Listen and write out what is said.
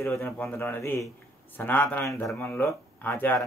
ఆశీర్వచనం పొందడం అనేది సనాతనమైన ధర్మంలో ఆచారం.